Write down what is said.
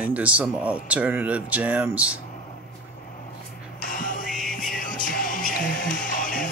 Into some alternative jams.